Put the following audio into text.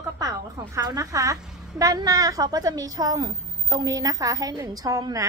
กระเป๋าของเขานะคะ ด้านหน้าเขาก็จะมีช่องตรงนี้นะคะ ให้หนึ่งช่องนะ